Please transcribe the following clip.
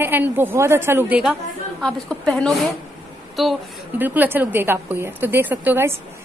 And बहुत अच्छा look देगा। आप इसको पहनोगे तो बिल्कुल अच्छा लुक देगा आपको ये। तो देख सकते हो गाइस।